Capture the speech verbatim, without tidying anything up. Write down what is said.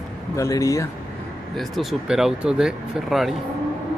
Galería de estos superautos de Ferrari.